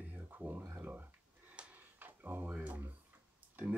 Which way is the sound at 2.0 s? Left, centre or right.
Right.